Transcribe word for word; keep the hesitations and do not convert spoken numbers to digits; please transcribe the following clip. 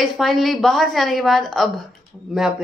Finally बाहर से आने के बाद अब मैं अपने।